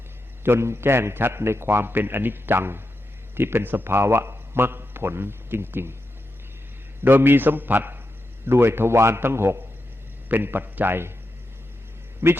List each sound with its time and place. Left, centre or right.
0.4 s a man's voice: right
7.0 s a man's voice: right
12.2 s a man's voice: right